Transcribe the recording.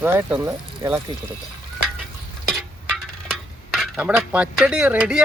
ചെറുതായിട്ടൊന്ന് ഇളക്കി കൊടുക്കാം. നമ്മുടെ പച്ചടി റെഡി.